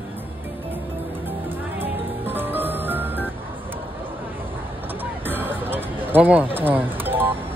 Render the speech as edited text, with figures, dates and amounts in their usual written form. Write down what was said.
One more. Oh.